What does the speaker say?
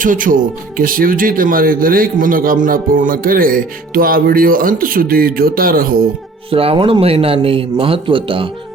ઈચ્છો છો કે શિવજી તમારી દરેક મનોકામના પૂર્ણ કરે, તો આ વિડીયો અંત સુધી જોતા રહો. શ્રાવણ મહિનાની મહત્વતા.